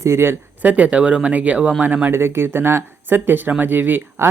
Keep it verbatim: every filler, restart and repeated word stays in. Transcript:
Serial ಸತ್ಯ ತವರು ಮನೆಗೆ ಅವಮಾನ ಮಾಡಿದ ಕೀರ್ತನ. ಸತ್ಯ ಶ್ರಮಜೀವಿ. ಆ.